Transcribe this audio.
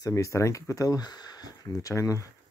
Це мій старенький котел, звичайно.